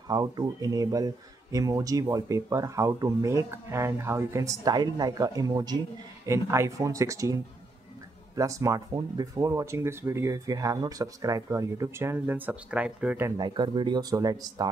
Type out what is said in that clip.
How to enable emoji wallpaper, how to make and how you can style like a emoji in iPhone 16 Plus smartphone. Before watching this video, if you have not subscribed to our YouTube channel, then subscribe to it and like our video. So let's start.